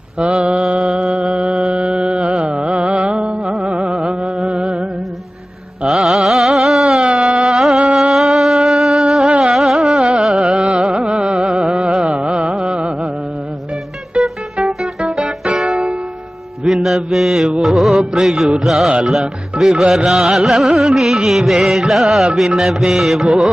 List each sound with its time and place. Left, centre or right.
0.4 s mantra: right
3.6 s music: right
5.9 s carnatic music: centre
6.9 s music: centre
9.4 s carnatic music: centre
10.4 s carnatic music: right
12.6 s music: right
14.2 s music: centre
16.6 s mantra: centre
17.6 s music: centre
19.2 s speech: centre
20.1 s music: centre